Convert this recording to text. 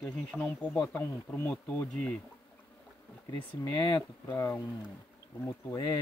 Que a gente não pode botar um promotor de crescimento para um promotor.